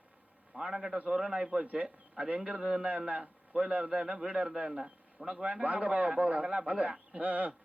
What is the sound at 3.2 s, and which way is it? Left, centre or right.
Speech, centre.